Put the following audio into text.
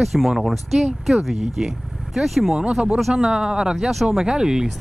Όχι μόνο αγωνιστική και οδηγική. Και όχι μόνο, θα μπορούσα να ραδιάσω μεγάλη λίστα.